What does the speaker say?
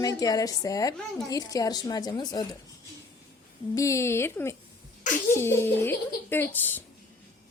Gəlirsə, ilk yarışmacımız odur. 1, 2, 3.